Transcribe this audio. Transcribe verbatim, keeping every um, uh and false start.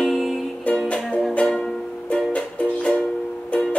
(no speech)